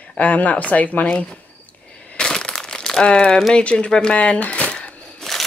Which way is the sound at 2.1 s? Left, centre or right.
Left.